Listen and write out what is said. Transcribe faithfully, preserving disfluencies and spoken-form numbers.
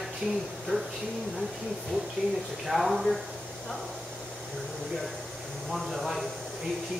nineteen thirteen, nineteen fourteen, it's a calendar. Oh. We got ones that like eighteen.